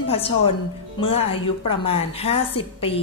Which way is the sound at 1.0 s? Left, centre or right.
Centre.